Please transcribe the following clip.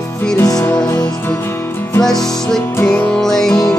Fetuses with flesh-licking ladies.